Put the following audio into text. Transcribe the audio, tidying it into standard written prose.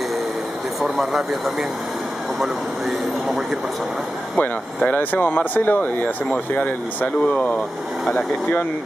De forma rápida también, como cualquier persona, ¿no? Bueno, te agradecemos, Marcelo, y hacemos llegar el saludo a la gestión.